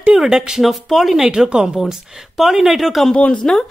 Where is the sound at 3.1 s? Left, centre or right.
Left.